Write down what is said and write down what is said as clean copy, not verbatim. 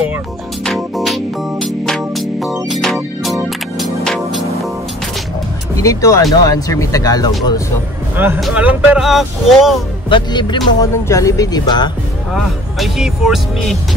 You need to answer me Tagalog also. Ah, walang pera ako. But libre mo ako ng Jollibee, di ba? Ah, he forced me.